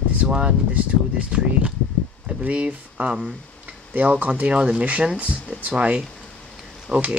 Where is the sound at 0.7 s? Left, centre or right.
Right.